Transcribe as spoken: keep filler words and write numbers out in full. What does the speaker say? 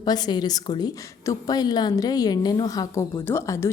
ಸೇರಿಸ್ಕೊಳ್ಳಿ. ತುಪ್ಪ ಇಲ್ಲ ಅಂದರೆ ಎಣ್ಣೆನೂ ಹಾಕೋಬೋದು, ಅದು.